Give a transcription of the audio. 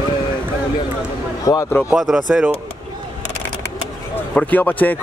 4-4-0. Por Kino Pacheco.